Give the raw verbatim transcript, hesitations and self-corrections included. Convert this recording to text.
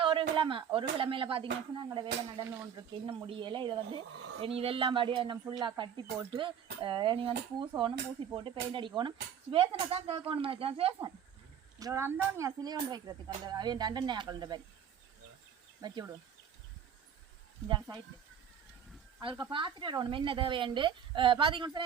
ஒரு கிழமை ஒரு கிழமையில பார்த்தீங்கன்னு சொன்னா எங்களோட வேலை நடந்து கொண்டிருக்கு, இன்னும் முடியலை. இதை வந்து இனி இதெல்லாம் வடிவ நம்ம ஃபுல்லாக கட்டி போட்டு அஹ் இனி வந்து பூசணும், பூசி போட்டு பெயிண்ட் அடிக்கணும். சுவேசனை தான் கேட்கணும் நினைச்சேன். சுவேசன், இந்த ஒரு அந்தோனியா சிலை ஒன்று வைக்கிறதுக்கு அந்த அவன் அண்டன்யாக்கள் மாதிரி வச்சு விடுவோம். இந்த சைட்டில் அவருக்கு பார்த்துட்டு வரணும் என்ன தேவையாண்டு. பார்த்தீங்கன்னு சொன்னா.